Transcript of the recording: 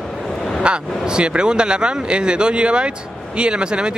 Ah, si me preguntan, la RAM es de 2 GB y el almacenamiento